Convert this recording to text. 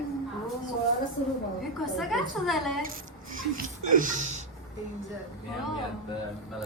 हे कसं काय असं झालंय? मी आता मला.